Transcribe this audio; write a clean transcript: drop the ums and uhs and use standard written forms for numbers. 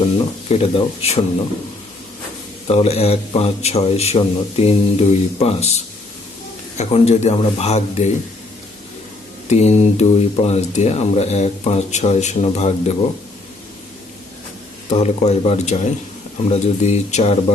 0 কেটে দাও 0, তাহলে 1 5 6 0 3 2 5। এখন যদি আমরা ভাগ দেই 3 2 5 দিয়ে আমরা 1 5 6 0 ভাগ দেব, তাহলে কয়বার যায়? আমরা যদি 4 বার।